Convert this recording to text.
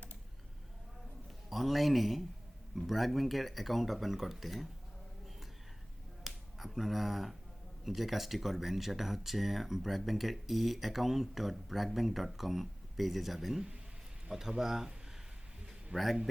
অনলাইনে ব্র্যাক ব্যাংকের account open করতে আপনারা যে কাজটি করবেন সেটা হচ্ছে ব্র্যাক ব্যাংকের eaccount.bracbank.com পেজে যাবেন, অথবা ব্র্যাক।